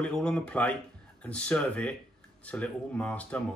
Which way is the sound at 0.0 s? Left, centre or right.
Centre.